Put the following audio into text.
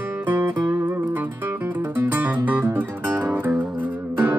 (no speech)